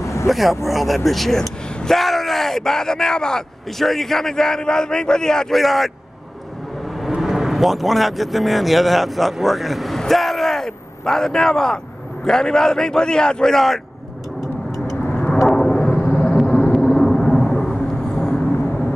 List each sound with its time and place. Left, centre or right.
0.0 s vehicle: left
0.3 s speech: centre
7.0 s speech: centre
15.4 s vehicle: centre